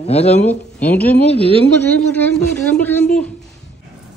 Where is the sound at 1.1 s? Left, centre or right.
Centre.